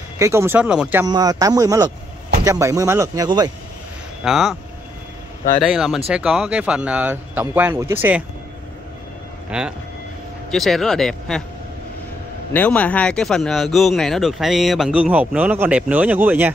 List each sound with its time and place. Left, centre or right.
0.2 s speech: centre
1.0 s speech: centre
4.2 s speech: centre
5.6 s speech: centre
9.5 s speech: centre
12.5 s speech: centre